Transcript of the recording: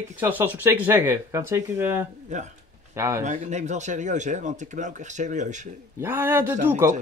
Ik zal het ook zeker zeggen. Ik ga het zeker... Ja. Ja. Maar ik neem het wel serieus, hè? Want ik ben ook echt serieus. Ja, dat doe ik ook.